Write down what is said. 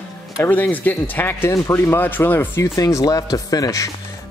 Everything's getting tacked in pretty much. We only have a few things left to finish.